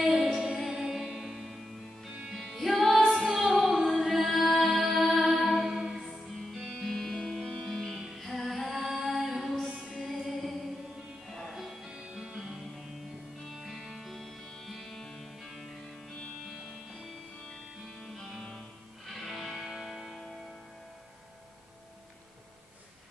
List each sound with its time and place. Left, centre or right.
0.0 s music: centre
5.7 s music: centre
6.8 s music: centre
7.5 s music: centre
9.0 s mantra: centre
9.7 s music: centre
11.9 s music: right
12.2 s music: centre
13.7 s music: centre
19.0 s music: centre
19.6 s music: centre